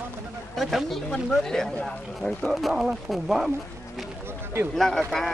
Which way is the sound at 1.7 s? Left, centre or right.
Centre.